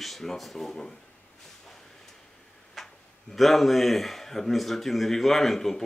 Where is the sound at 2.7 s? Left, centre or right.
Centre.